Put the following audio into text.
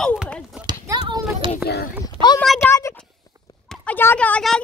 That almost hit you. Oh my God! I got.